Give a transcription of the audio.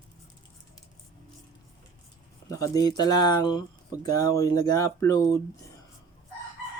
Nakadata lang pagka ako'y nag-upload.